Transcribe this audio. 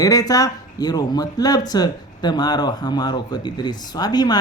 रेरेचा, arrow मतलब छ तमारो हमारो कतीतरी स्वाभिमान।